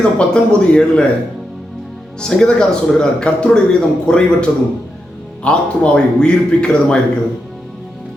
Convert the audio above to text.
19:7 சங்கீதக்காரர் சொல்கிறார், கர்த்தருடைய வேதம் குறைவற்றதும் ஆத்துமாவை உயிர்ப்பிக்கிறதுமாய் இருக்கிறது.